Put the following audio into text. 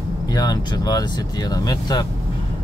Janče 21 metar.